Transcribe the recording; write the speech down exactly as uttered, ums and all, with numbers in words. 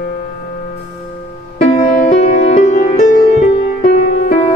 (no speech)